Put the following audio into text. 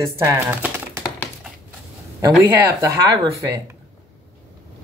This time. And we have the Hierophant.